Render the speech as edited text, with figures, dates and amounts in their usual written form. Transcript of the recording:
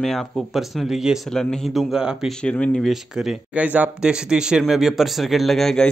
मैं आपको पर्सनली ये सलाह नहीं दूंगा आप इस शेयर में निवेश करें। गाइज आप देख सकते हैं इस शेयर में अभी अपर सर्किट लगा है। गाइज।